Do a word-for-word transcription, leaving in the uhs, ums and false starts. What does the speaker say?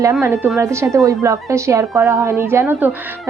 মানে তোমাদের সাথে ওই ব্লগটা শেয়ার করা হয়নি, জানো তো।